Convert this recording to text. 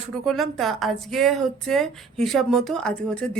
শুরু করলাম। তা আজকে হচ্ছে হিসাব মতো আজকে হচ্ছে।